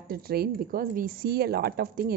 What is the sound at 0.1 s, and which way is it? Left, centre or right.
Speech, right.